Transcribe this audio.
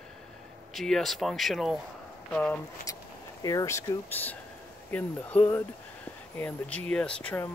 GS functional air scoops in the hood, and the GS trim.